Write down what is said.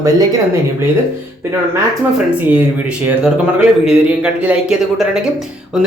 ബെല്ലൈക്കൻ ഒന്ന് എനേബിൾ ചെയ്ത് പിന്നെ മാക്സിമം ഫ്രണ്ട്സ് ഈ ഒരു വീഡിയോ ഷെയർ ചെയ്ത് കൊടുക്കാൻ മറക്കല്ലേ. വീഡിയോ തരികയും കണ്ടിട്ട് ലൈക്ക് ചെയ്ത് കൂട്ടുകാരുണ്ടെങ്കിൽ ഒന്ന്.